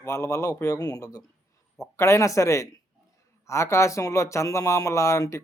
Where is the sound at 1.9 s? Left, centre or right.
Left.